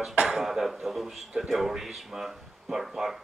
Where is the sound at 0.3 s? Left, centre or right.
Centre.